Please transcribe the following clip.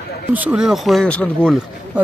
المسؤولين أخويا اش غنقول لك؟